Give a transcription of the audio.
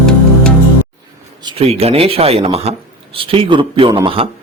ஸ்ரீ கணேசாய நமஹ. ஸ்ரீ குருப்யோ நமஹ.